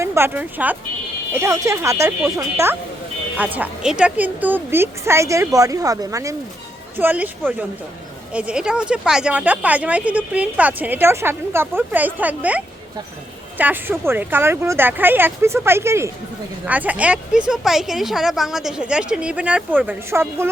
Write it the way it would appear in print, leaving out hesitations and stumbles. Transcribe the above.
Button 7। এটা হচ্ছে হাতার পোষণটা। আচ্ছা, এটা কিন্তু বিগ সাইজের বডি হবে, মানে 44 পর্যন্ত। এই যে এটা হচ্ছে পায়জামাটা, পায়জামায় কিন্তু প্রিন্ট পাচ্ছেন। এটাও শাটন কাপড়, প্রাইস থাকবে 400 করে। কালারগুলো দেখাই। এক পিসও পাইকারি। আচ্ছা, এক পিসও পাইকারি সারা বাংলাদেশে, জাস্ট নেবেন আর পরবেন। সবগুলো।